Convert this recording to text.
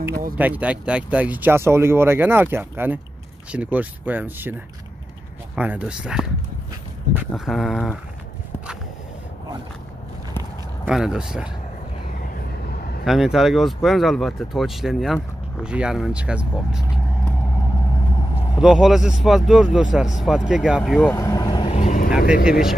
Tak tak tak tak, jicha asovligi bor ekan aka. Qani, ichini ko'rsatib qo'yamiz ichini. Mana do'stlar. Aha. Mana do'stlar. Kommentariyaga yozib qo'yamiz albatta, to'chishlarni ham o'sha yarmini chiqazib qolibdi. Xudo xolasa sifat zo'r do'stlar, sifatga gap yo'q. Haqiqiy.